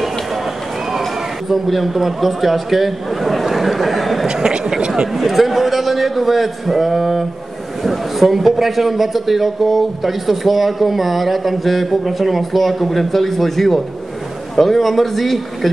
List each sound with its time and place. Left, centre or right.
1.5 s a man's voice: centre
4.3 s speech: right
5.1 s a man's voice: centre